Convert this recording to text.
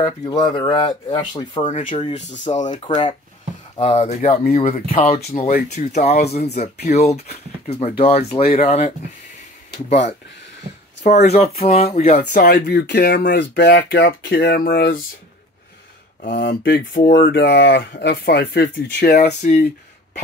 Crappy leatherette. Ashley Furniture used to sell that crap. They got me with a couch in the late 2000s that peeled because my dogs laid on it. But as far as up front, we got side view cameras, backup cameras, big Ford F-550 chassis,